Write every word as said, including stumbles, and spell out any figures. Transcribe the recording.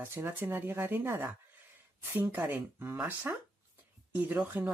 Relazionatzen ari garena da zinkaren masa, hidrogenoa.